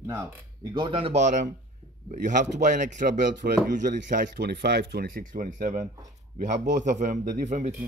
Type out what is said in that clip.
Now, it goes down the bottom. You have to buy an extra belt for it, usually size 25, 26, 27. We have both of them. The difference between